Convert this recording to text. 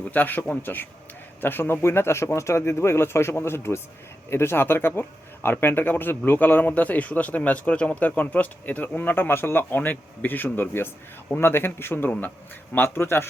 450, 490 না, 450 টাকা দিয়ে দেবো। এগুলো 650-এর ড্রেস। এটা হচ্ছে হাতার কাপড়, আর প্যান্টের কাপড় হচ্ছে ব্লু কালারের মধ্যে আছে, এই সুতার সাথে ম্যাচ করে চমৎকার কন্ট্রাস্ট। এটার ওন্নাটা মাশাআল্লাহ অনেক বেশি সুন্দর বিয়াস। ওন্না দেখেন কি সুন্দর ওন্না, মাত্র 400।